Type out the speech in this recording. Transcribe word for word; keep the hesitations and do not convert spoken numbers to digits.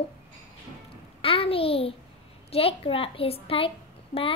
Annie! Jack grabbed his pack bag.